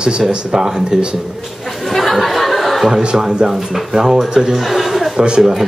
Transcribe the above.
谢谢 S8很贴心，我很喜欢这样子。然后我最近都学了很。